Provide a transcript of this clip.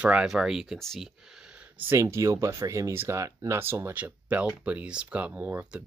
For Ivarr, you can see same deal, but for him, he's got not so much a belt, but he's got more of the